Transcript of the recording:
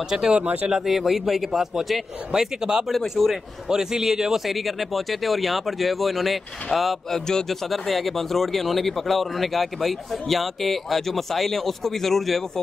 पहुंचे थे और माशाल्लाह से ये वहीद भाई के पास पहुंचे। भाई इसके कबाब बड़े मशहूर हैं और इसीलिए जो है वो सैरी करने पहुंचे थे। और यहाँ पर जो है वो इन्होंने जो सदर थे आगे बर्न्स रोड के, उन्होंने भी पकड़ा और उन्होंने कहा कि भाई यहाँ के जो मसाइल हैं उसको भी ज़रूर जो है वो।